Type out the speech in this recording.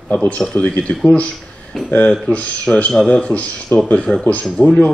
Από τους αυτοδιοικητικούς, τους συναδέλφους στο Περιφερειακό Συμβούλιο.